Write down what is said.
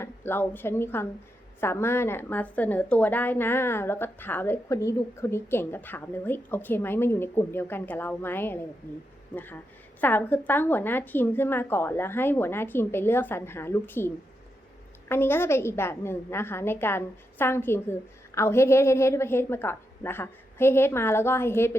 เราฉันมีความสามารถนะมาเสนอตัวได้นะ แล้วก็ถามเลยคนนี้ดูคนนี้เก่งก็ถามเลยเฮ้ยโอเคไหมมาอยู่ในกลุ่มเดียวกันกับเราไหมอะไรแบบนี้นะคะสามคือตั้งหัวหน้าทีมขึ้นมาก่อนแล้วให้หัวหน้าทีมไปเลือกสรรหาลูกทีม อันนี้ก็จะเป็นอีกแบบหนึ่งนะคะ ในการสร้างทีมคือเอา head head head head head มาก่อนนะคะ head head มาแล้วก็ให้ head ไป